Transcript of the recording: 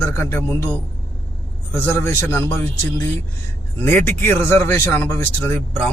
అందరికంటే ముందు రిజర్వేషన్ అనుభవించింది, నేటికి రిజర్వేషన్ అనుభవిస్తున్నది.